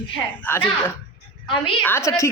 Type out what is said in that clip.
হ্যাঁ। আচ্ছা। না, আমি আচ্ছা, ঠিক।